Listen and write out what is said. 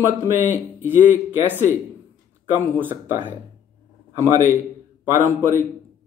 मत में ये कैसे कम हो सकता है? हमारे पारंपरिक।